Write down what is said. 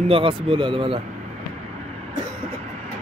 Bunaqasi bo'ladi mana.